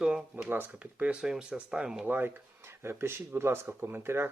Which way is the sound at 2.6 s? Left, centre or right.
Right.